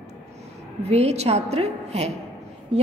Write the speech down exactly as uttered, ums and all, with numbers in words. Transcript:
वे छात्र है।